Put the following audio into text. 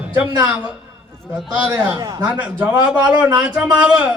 ચમ ના આવે? જતા રહ્યા. ના ના, જવાબ આલો, ના ચમ આવે?